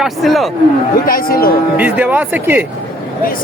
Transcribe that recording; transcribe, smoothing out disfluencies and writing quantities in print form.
আসছিল? দুটাই ছিল। বীজ দেওয়া আছে কি?